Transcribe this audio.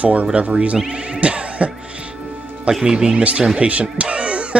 For whatever reason. Like me being Mr. Impatient.